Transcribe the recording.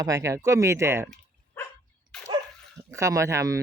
อภัยค่ะ ก็มีแต่ เข้ามาทำ